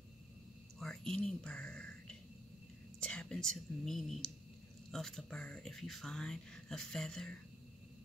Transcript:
Or any bird. Tap into the meaning of the bird. If you find a feather,